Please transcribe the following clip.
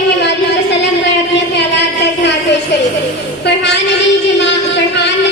वसल्लम पर अपने ख़यालात का इज़हार पेश करें। फरहान अली।